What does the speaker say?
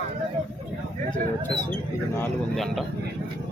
ఇది వచ్చేసి ఇది నాలుగు ఉంది అంట.